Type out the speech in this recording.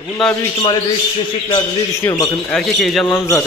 Bunlar büyük ihtimalle direkt çiftleşeceklerdir diye düşünüyorum. Bakın erkek heyecanlandı zaten.